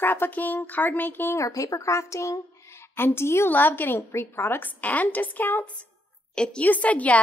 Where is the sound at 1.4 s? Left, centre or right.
Left.